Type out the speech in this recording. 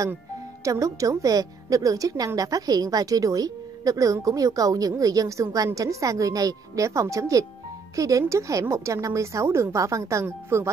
Trong lúc trốn về, lực lượng chức năng đã phát hiện và truy đuổi. Lực lượng cũng yêu cầu những người dân xung quanh tránh xa người này để phòng chống dịch. Khi đến trước hẻm 156 đường Võ Văn Tần, phường Võ